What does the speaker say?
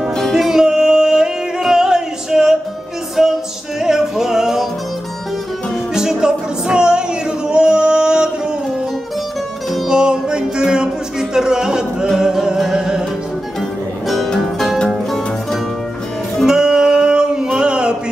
E na igreja de Santo Estevão, junto ao cruzeiro do adro, houve em tempos guitarradas. Não há.